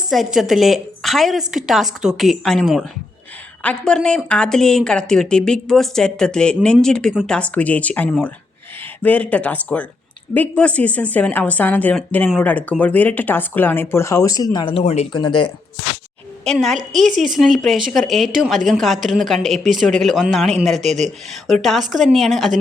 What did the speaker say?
ചരിത്രത്തിലെ high risk task തൂക്കി Anumol. അക്ബറിനെയും ആദിലയെയും കടത്തിവെട്ടി big boss ചരിത്രത്തിലെ നെഞ്ചിടിപ്പിക്കും ടാസ്ക് വിജയിച്ച് അനുമോൾ. വേറിട്ട ടാസ്കുകൾ. Big boss season 7 അവസാന ദിനങ്ങളോട് അടുക്കുമ്പോൾ വേറിട്ട ടാസ്കുകളാണ് ഇപ്പോൾ ഹൗസിൽ നടന്നുകൊണ്ടിരിക്കുന്നത്. എന്നാൽ ഈ സീസണിൽ പ്രേക്ഷകർ ഏറ്റവും അധികം കാത്തിരുന്ന് കണ്ട എപ്പിസോഡുകളിൽ ഒന്നാണ് ഇന്നലത്തേത്. ഒരു ടാസ്ക് തന്നെയാണ് അതിന്.